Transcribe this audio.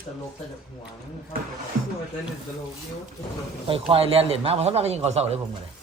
ตลกแต่จากหัวมันเข้าไป ค่อยๆเรียนเหรียญมากเพราะเราก็ยิงเขาเศร้าเลยผมก็เลย